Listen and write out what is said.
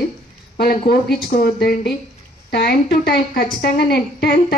వాళ్ళని కోపించుకోవద్దండి. Time to time ఖచ్చితంగా నేను 10.